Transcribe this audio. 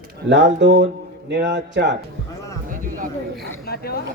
लाल 2, निळा 4.